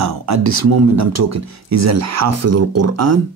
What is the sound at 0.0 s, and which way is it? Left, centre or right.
Speech, right.